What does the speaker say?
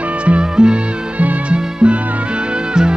(no speech)